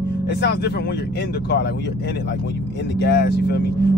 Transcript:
It sounds different when you're in the car, like when you're in it, like when you in the gas, you feel me?